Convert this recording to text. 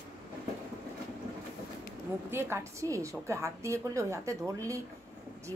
মুখ দিয়ে কাটছিস, ওকে হাত দিয়ে করলে ওই হাতে ধরলি।